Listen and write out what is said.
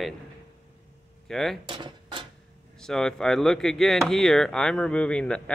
Okay? So if I look again here, I'm removing the